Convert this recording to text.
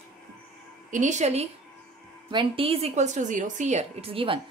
Initially, when t is equals to 0, see here, it's given.